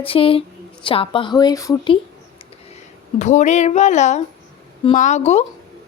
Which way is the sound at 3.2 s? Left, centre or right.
Left.